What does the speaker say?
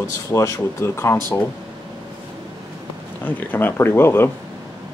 It's flush with the console. I think it come out pretty well though.